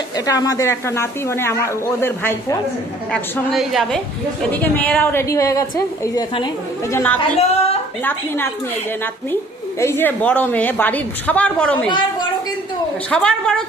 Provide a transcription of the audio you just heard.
এটা আমাদের একটা নাতি, মানে আমার ওদের ভাইপো, একসঙ্গেই যাবে। এদিকে মেয়েরাও রেডি হয়ে গেছে। এই যে এখানে, এই যে নাতনি, নাতনি, নাতনি, এই যে নাতনি, এই যে বড় মেয়ে, বাড়ির সবার বড় মেয়ে, বড় কিন্তু সবার বড়।